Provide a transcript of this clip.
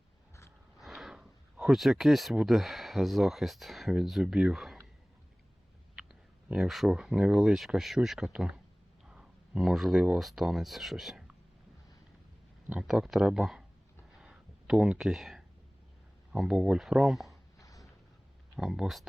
Хоч якийсь буде захист від зубів. Якщо невеличка щучка, то, можливо, останеться щось. А так треба тонкий або вольфрам, або сталь.